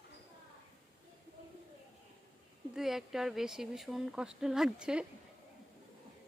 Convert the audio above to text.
দুই একটার বেশি ভীষণ কষ্ট লাগছে।